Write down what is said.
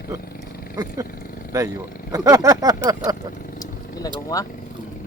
ได้อยู่ กินอะไรกับหัว